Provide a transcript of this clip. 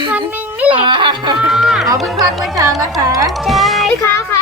คนหนึ่งนี่แหละค่ะ อ๋อเพิ่งทอดเมื่อเช้านะคะ ใช่ค่ะ